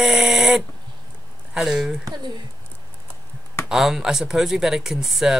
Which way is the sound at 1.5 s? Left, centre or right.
Centre.